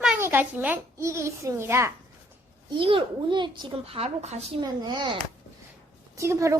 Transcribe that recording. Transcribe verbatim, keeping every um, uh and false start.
방에 가시면 이게 있습니다. 이걸 오늘 지금 바로 가시면은 지금 바로.